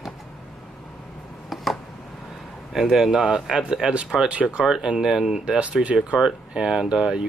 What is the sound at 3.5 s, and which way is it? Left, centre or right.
Speech, right.